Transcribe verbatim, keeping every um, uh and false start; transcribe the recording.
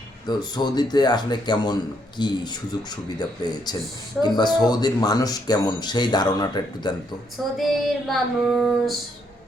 তো সৌদিতে আসলে কেমন কি সুযোগ সুবিধা পেয়েছেন, কিংবা সৌদির মানুষ কেমন, সেই ধারণাটা একটু দেন তো। সৌদির মানুষ।